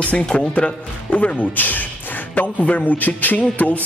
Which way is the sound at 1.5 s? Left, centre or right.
Left.